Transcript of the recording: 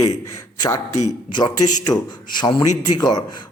চারটি যথেষ্ট সমৃদ্ধিকর।